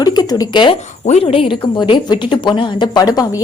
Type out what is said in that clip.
துடிக்க துடிக்க உயிரோட இருக்கும் போதே விட்டுட்டு போன அந்த படுபாவிய.